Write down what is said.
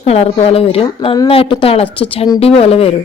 Colour പോലെ വരും. നന്നായിട്ട് തിളച്ച് ചണ്ടി പോലെ വരും.